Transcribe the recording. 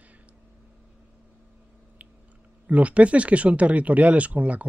Los peces que son territoriales con la